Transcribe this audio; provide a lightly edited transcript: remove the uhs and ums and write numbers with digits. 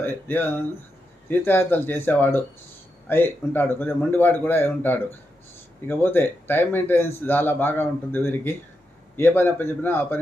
తీర్థయాత్రలు చేసేవాడు అయి ఉంటాడు. కొంచెం మొండివాడు కూడా అయి ఉంటాడు. ఇకపోతే టైం మెయింటెనెన్స్ చాలా బాగా ఉంటుంది వీరికి. ఏ పని అప్పచెప్పినా ఆ పని.